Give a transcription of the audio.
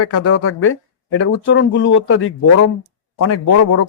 ব্যাখ্যা দেওয়া থাকবে। এটার উচ্চারণগুলো অত্যাধিক বড়, অনেক বড় বড়।